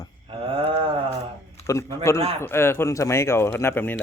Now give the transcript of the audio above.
เออ คน มันไม่ คน พลาด เออคนสมัยเก่าเขานับแบบนี้แหละ